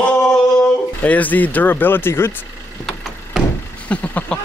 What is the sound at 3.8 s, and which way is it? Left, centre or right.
Male singing, centre.